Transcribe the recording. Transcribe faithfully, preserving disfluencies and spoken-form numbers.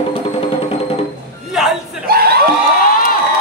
Lal Salam.